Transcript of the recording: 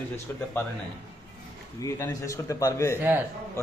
শেষ করতে পারে নাই। তুমি কি কাহিনী শেষ করতে পারবে? স্যার।